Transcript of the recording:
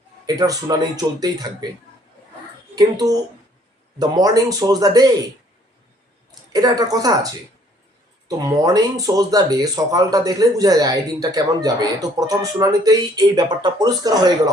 এটার শুনানি চলতেই থাকবে। কিন্তু the morning shows the day, এটা একটা কথা আছে। তো morning shows the day, সকালটা দেখলেই বোঝা যায় দিনটা কেমন যাবে। তো প্রথম শুনানিতেই এই ব্যাপারটা পরিষ্কার হয়ে গেল।